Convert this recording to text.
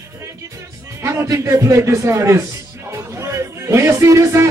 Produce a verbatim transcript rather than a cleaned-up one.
I don't think they played this artist. When you see this artist,